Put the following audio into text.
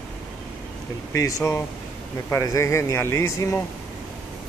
El piso me parece genialísimo.